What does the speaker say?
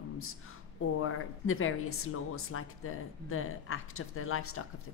Or the various laws like the Act of the Livestock of the